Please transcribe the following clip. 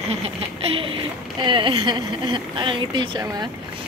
Nakangiti siya, ma.